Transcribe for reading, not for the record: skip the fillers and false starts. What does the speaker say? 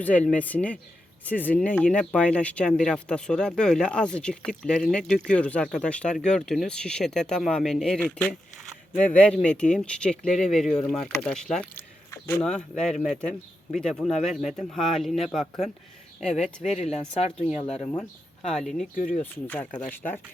Düzelmesini sizinle yine paylaşacağım bir hafta sonra. Böyle azıcık diplerine döküyoruz arkadaşlar. Gördünüz, şişede tamamen eridi ve vermediğim çiçeklere veriyorum arkadaşlar. Buna vermedim. Bir de buna vermedim. Haline bakın. Evet, verilen sardunyalarımın halini görüyorsunuz arkadaşlar.